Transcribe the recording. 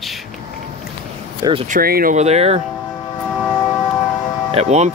There's a train over there. At one